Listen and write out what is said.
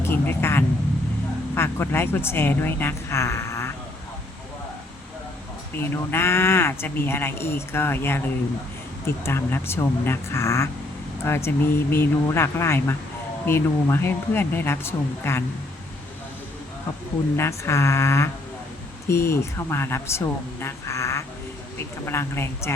กินด้วยกัน ฝากกดไลค์กดแชร์ด้วยนะคะ เมนูหน้าจะมีอะไรอีกก็อย่าลืมติดตามรับชมนะคะ ก็จะมีเมนูหลากหลายมาเมนูมาให้เพื่อนได้รับชมกัน ขอบคุณนะคะ ที่เข้ามารับชมนะคะ เป็นกำลังแรงใจ